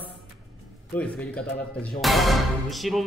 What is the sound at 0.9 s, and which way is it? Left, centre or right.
Speech, centre.